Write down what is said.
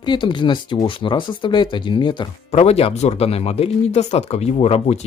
При этом длина сетевого шнура составляет 1 метр. Проводя обзор данной модели, недостатков в его работе